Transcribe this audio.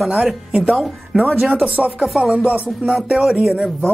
Então, não adianta só ficar falando do assunto na teoria, né?